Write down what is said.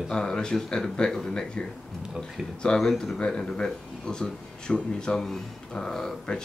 Rashes at the back of the neck here. Okay. So I went to the vet, and the vet also showed me some patches.